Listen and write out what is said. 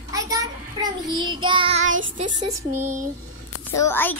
I got it from here, guys. This is me. So I